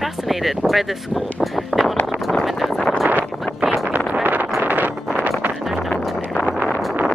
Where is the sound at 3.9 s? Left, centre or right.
Right.